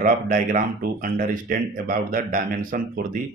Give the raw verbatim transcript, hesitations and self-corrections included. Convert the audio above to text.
Rough diagram to understand about the dimension for the.